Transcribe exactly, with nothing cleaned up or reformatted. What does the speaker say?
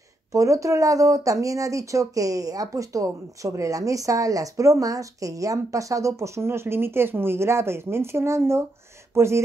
Por otro lado, también ha dicho que ha puesto sobre la mesa las bromas que ya han pasado pues unos límites muy graves, mencionando pues